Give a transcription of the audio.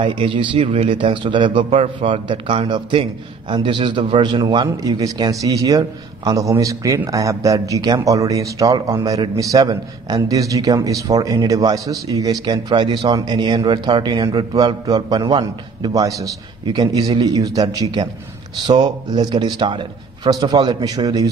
AGC. Really thanks to the developer for that kind of thing. And this is the version 1. You guys can see here on the home screen, I have that Gcam already installed on my Redmi 7, and this Gcam is for any devices. You guys can try this on any Android 13, Android 12, 12.1 devices. You can easily use that Gcam. So let's get it started. First of all, let me show you the